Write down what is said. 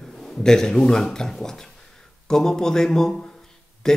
Desde el 1 hasta el 4. ¿Cómo podemos